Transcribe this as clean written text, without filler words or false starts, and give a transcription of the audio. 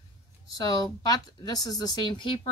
So, but this is the same paper.